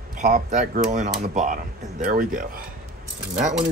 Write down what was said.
Pop that grill in on the bottom, and there we go. And that one